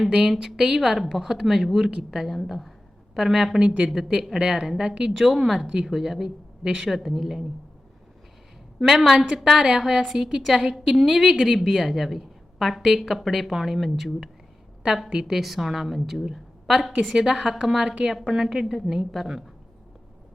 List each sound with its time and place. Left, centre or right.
0.2 s a woman's voice: centre
5.1 s a woman's voice: centre
8.8 s a woman's voice: centre
9.1 s a woman's voice: right
15.3 s a woman's voice: centre